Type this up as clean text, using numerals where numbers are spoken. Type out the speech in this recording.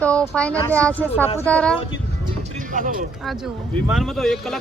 તો ફાઇનલી આ છે સાપુતારા. આ જુઓ. વિમાનમાં તો 1 કલાક.